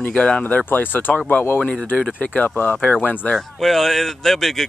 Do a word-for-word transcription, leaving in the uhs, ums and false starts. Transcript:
You go down to their place. So talk about what we need to do to pick up a pair of wins there. Well, it, they'll be a good